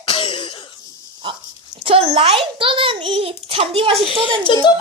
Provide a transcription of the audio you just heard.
아, 저 라임 또는 이 잔디 맛이 또 됐네요.